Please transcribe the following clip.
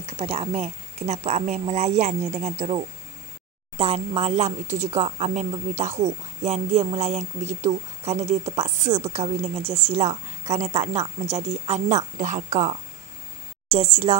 Kepada Amir, kenapa Amir melayannya dengan teruk. Dan malam itu juga Amir memberitahu yang dia melayan begitu kerana dia terpaksa berkahwin dengan Jesila kerana tak nak menjadi anak derhaka. Jesila.